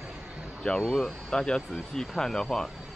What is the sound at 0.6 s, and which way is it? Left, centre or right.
Speech, centre.